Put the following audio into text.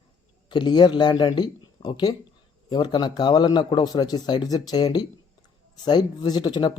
Clear land అండి. Okay, ఎవరికైనా కావాలన్నా కూడా ఒకసారి వచ్చి సైట్ విజిట్ చేయండి. సైట్ విజిట్ వచ్చినప్పుడు.